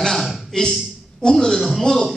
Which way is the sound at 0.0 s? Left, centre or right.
Centre.